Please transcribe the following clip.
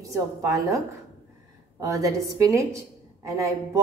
Of palak, that is spinach, and I